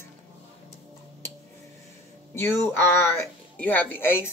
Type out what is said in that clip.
You have the Ace